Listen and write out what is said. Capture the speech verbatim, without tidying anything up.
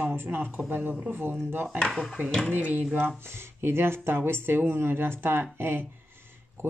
Un arco bello profondo, ecco qui, individua. In realtà questo è uno, in realtà è.